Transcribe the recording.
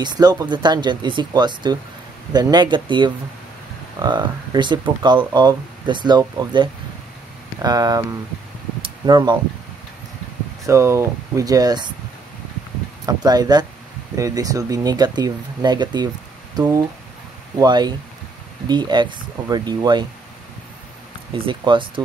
Slope of the tangent is equals to the negative reciprocal of the slope of the normal. So we just apply that. This will be negative 2y dx over dy is equals to.